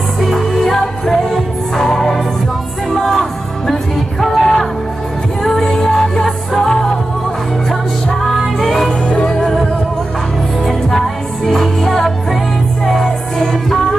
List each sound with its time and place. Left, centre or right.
0.2 s music: centre
8.4 s music: centre
9.0 s music: left
10.6 s music: centre